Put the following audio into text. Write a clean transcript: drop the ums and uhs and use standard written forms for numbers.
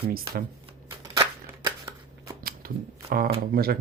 Міста. Тут, а в межах